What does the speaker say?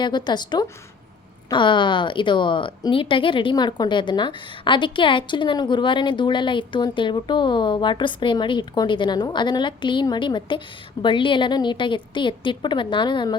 ಆಗುತ್ತೋ ಅಷ್ಟು ಇದು ನೀಟಾಗಿ ರೆಡಿ ಮಾಡಿಕೊಂಡೆ ಅದನ್ನು. ಅದಕ್ಕೆ ಆ್ಯಕ್ಚುಲಿ ನಾನು ಗುರುವಾರನೇ ಧೂಳೆಲ್ಲ ಇತ್ತು ಅಂತ ಹೇಳ್ಬಿಟ್ಟು ವಾಟ್ರ್ ಸ್ಪ್ರೇ ಮಾಡಿ ಇಟ್ಕೊಂಡಿದ್ದೆ ನಾನು. ಅದನ್ನೆಲ್ಲ ಕ್ಲೀನ್ ಮಾಡಿ ಮತ್ತು ಬಳ್ಳಿ ಎಲ್ಲನೂ ನೀಟಾಗಿ ಎತ್ತಿಟ್ಬಿಟ್ಟು ಮತ್ತು ನಾನು ನನ್ನ ಮಗ.